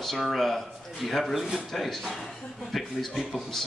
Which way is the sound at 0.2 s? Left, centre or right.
Centre.